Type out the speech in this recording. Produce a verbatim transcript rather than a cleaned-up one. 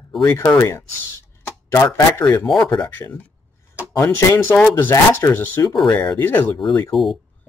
Recurrence. Dark Factory of More Production. Unchained Soul of Disaster is a super rare. These guys look really cool.